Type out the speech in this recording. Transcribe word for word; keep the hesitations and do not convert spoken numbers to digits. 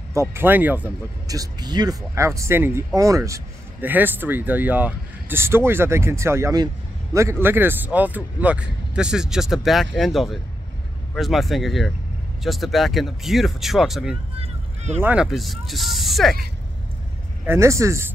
But plenty of them. Look, just beautiful, outstanding. The owners, the history, the uh, the stories that they can tell you. I mean, look at look at this all through. Look, this is just the back end of it. Where's my finger here? Just the back end of beautiful trucks. I mean, the lineup is just sick. And this is